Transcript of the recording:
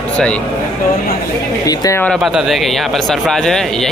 सही पीते हैं और अब बताते हैं कि यहाँ पर सरफराज है।